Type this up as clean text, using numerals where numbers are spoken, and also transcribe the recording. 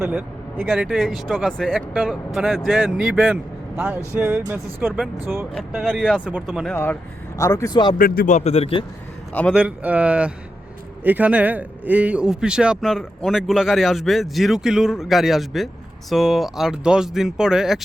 মডেলের এই গাড়িটা স্টক আছে একটা, মানে যে নিবেন তা সে মেসেজ করবেন। সো একটা গাড়ি আছে বর্তমানে। আর আরও কিছু আপডেট দিব আপনাদেরকে। আমাদের এখানে এই অফিসে আপনার অনেকগুলা গাড়ি আসবে, 0 কিলোর গাড়ি আসবে। সো আর 10 দিন পরে, এক